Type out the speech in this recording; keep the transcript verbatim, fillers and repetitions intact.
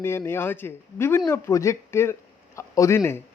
নিয়ে নেওয়া হয়েছে বিভিন্ন প্রজেক্টের অধীনে।